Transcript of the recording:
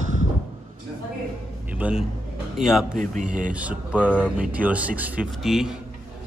Even यहाँ पे भी है सुपर मीटियोर 650।